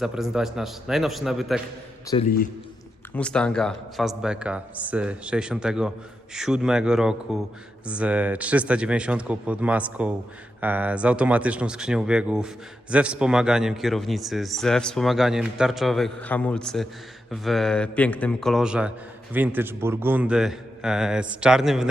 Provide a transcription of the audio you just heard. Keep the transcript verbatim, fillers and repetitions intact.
Zaprezentować nasz najnowszy nabytek, czyli Mustanga Fastbacka z sześćdziesiątego siódmego roku, z trzysta dziewięćdziesiątką pod maską, e, z automatyczną skrzynią biegów, ze wspomaganiem kierownicy, ze wspomaganiem tarczowych hamulcy w pięknym kolorze vintage burgundy, e, z czarnym.